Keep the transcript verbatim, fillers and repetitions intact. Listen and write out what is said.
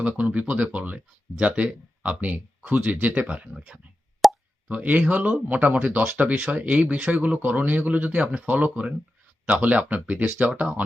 কোনো বিপদে পড়লে যাতে আপনি খুঁজে যেতে পারেন ওইখানে। তো এই হলো মোটামুটি দশটা বিষয়। এই বিষয়গুলো, করণীয়গুলো যদি আপনি ফলো করেন, তাহলে আপনার বিদেশ যাওয়াটা।